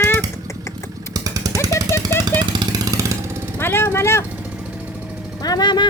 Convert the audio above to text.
มาเร็วมาเร็ว มามามา